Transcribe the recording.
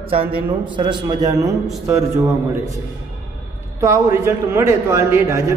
ચાંદીનું સરસ મજાનું સ્તર જોવા મળે છે. તો આવું રિઝલ્ટ મળે તો આલ્ડીહાઇડ હાજર.